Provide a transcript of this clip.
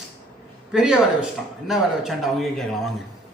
பெரிய வேலை வச்சுட்டான். என்ன வேலை வச்சான்ட்டு அவங்க கேட்கலாம் வாங்க.